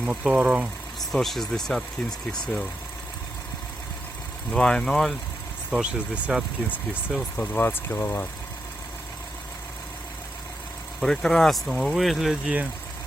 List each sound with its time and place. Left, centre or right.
0.0 s speech: centre
0.9 s speech: centre
4.5 s speech: centre
5.7 s speech: centre
7.5 s speech: left
11.0 s speech: centre